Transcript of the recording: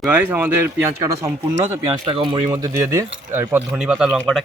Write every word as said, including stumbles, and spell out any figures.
Guys, আমাদের পেঁয়াজ কাটা সম্পূর্ণ। তো পেঁয়াজটাকে মুড়ির মধ্যে দিয়ে দিয়ে তারপর ধনে পাতা লঙ্কাটা।